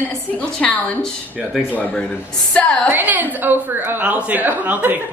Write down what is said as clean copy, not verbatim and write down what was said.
A single challenge. Yeah, thanks a lot, Brandon. So Brandon's 0 for 0. I'll take.